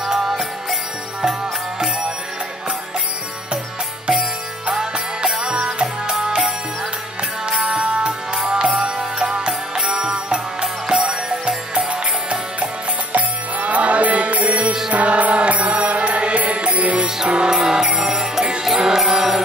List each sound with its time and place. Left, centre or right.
0.1 s music: centre
4.7 s music: right
7.6 s music: right
11.9 s music: right
14.9 s mantra: right
17.3 s music: right
17.6 s music: right